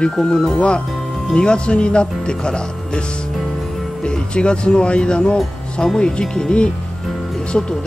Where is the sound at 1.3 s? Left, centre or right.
Left.